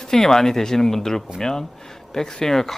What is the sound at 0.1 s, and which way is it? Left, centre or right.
Speech, centre.